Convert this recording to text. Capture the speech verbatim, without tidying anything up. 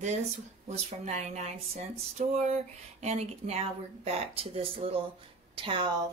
This was from ninety-nine cent store, and now we're back to this little towel.